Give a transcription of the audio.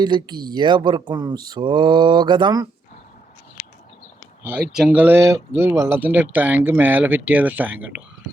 ഏവർക്കും സ്വാഗതം. ഹായ് ചെങ്കളെ, ഇത് വെള്ളത്തിന്റെ ടാങ്ക് മേലെ ഫിറ്റ് ചെയ്ത ടാങ്ക് കേട്ടോ.